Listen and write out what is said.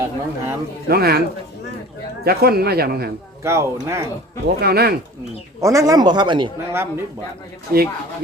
จากหนองหาน หนองหานจากคนมาจากหนองหาน เก้านาง โอ้เก้านาง อ๋อนั่งล่ำบ่ครับอันนี้ นางรำนี่บ่ อีก